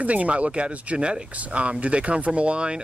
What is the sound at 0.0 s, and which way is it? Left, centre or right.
Speech, right.